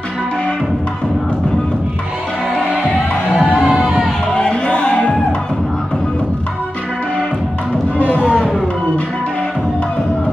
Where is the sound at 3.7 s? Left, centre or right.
Centre.